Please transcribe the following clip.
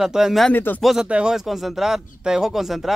Mira, ni tu esposo te dejó desconcentrar, te dejó concentrar.